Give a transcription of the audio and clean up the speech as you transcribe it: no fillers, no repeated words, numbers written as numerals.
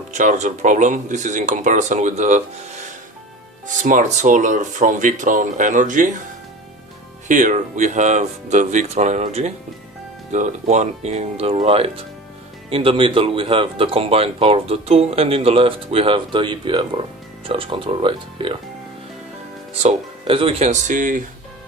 Charger problem. This is in comparison with the SmartSolar from Victron Energy. Here we have the Victron Energy, the one in the right. In the middle we have the combined power of the two, and in the left we have the EPEVER charge control right here. So as we can see,